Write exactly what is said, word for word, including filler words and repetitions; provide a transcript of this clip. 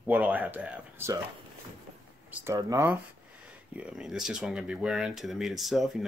what all I have to have. So starting off, yeah, I mean, this is just what I'm gonna be wearing to the meet itself. You know.